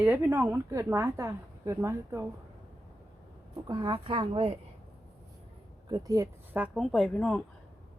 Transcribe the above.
เด้อพี่น้อง มันเกิดมาจ้ะ เกิดมาคือเก่า เราก็หาค้างไว้ เขือเทศสักลงไปพี่น้อง